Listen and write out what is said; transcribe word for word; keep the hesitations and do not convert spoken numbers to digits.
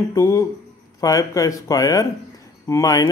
To five का square minus.